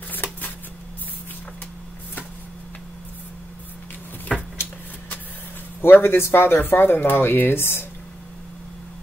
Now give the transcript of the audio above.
Whoever this father or father-in-law is,